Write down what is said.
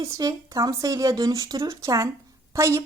Kesri tam sayılıya dönüştürürken payı